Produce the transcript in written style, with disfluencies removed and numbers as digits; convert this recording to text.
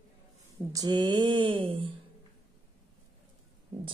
J.